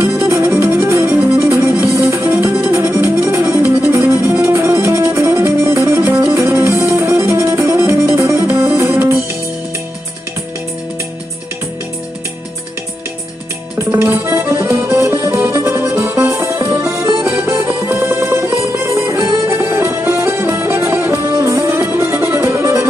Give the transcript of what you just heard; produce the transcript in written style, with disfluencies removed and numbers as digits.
(no speech)